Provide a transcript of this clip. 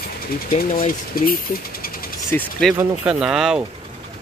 E quem não é inscrito, se inscreva no canal.